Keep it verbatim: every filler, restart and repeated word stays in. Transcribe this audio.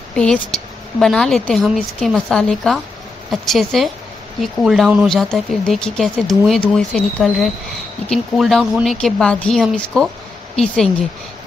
Paste बना लेते हैं हम इसके मसाले का अच्छे से। ये कूल डाउन हो जाता है। फिर देखिए कैसे धुएं धुएं से निकल रहे हैं, लेकिन कूल डाउन होने के बाद ही हम इसको पीसेंगे।